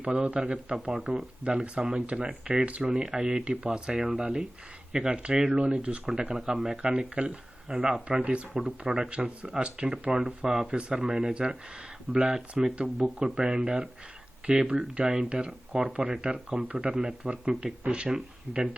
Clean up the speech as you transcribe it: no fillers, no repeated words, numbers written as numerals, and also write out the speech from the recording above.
10వ తరగతితో పాటు దానికి సంబంధించిన ట్రేడ్స్లోని ఐఐటి పాస్ అయి ఉండాలి. ఇక ట్రేడ్లోని చూసుకుంటే కనుక mechanical and apprentice, food productions, assistant plant officer manager, blacksmith, book binder, cable jointer, carpenter, computer networking technician, dental.